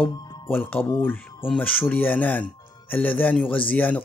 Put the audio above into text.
الحب والقبول هما الشريانان اللذان يغذيان.